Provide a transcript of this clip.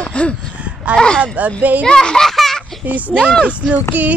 I have a baby. His name is Lucky.